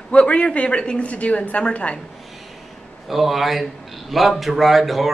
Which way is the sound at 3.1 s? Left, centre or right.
Centre.